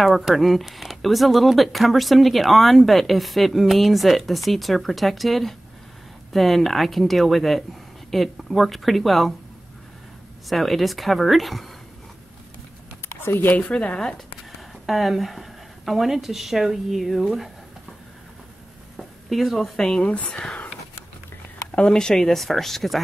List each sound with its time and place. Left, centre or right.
0.0 s speech: centre
10.5 s speech: centre
13.2 s speech: left
13.6 s speech: left
14.5 s speech: centre
18.9 s a sound: centre
19.8 s speech: centre
21.7 s speech: centre